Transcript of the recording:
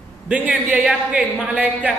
Dengan dia yakin malaikat.